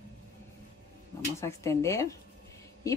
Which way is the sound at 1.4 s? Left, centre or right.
Centre.